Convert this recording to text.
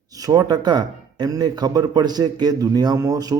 100% એમને ખબર પડશે કે દુનિયામાં શું.